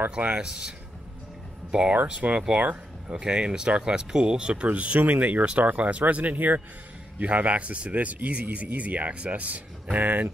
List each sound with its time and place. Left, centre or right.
0.4 s speech: centre
2.0 s speech: right
5.4 s speech: right